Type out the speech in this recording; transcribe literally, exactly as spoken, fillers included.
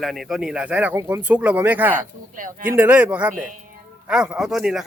ล่ะนี่ตัวนี้ล่ะใส่ละของผมสุกแล้วบ่แม่ค่ะ สุกแล้ว กินได้เลยบ่ครับเนี่ย เอาเอาตัวนี้ละ